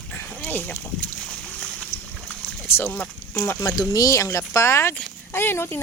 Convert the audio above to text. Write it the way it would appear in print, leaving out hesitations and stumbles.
Ay, ako. So, madumi ang lapag. Ayan, oh, tingnan.